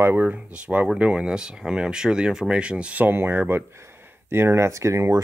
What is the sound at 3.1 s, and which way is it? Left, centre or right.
Speech, right.